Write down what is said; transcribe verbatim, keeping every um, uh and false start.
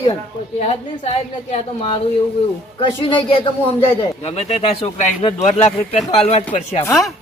કોઈ કહે જ નહીં સાહેબ ને કે આ તો મારું એવું એવું. કશું નહીં કે તો હું સમજાઈ દે. ગમે તે થાય છોકરા, એનો દોઢ લાખ રૂપિયા તો હાલવા જ પડશે આપણે. હા.